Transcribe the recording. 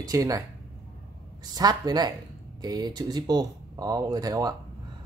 Trên này sát với lại cái chữ Zippo đó, mọi người thấy không ạ?